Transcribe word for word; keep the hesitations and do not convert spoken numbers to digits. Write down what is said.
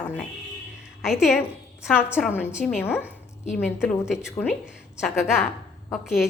ఉన్నాయి. అయితే సంవత్సరం నుంచి మేము ఈ మెంతులు తెచ్చుకుని చక్కగా ఒక కేజీ.